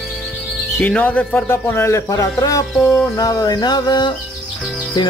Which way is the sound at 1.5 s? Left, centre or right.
Left.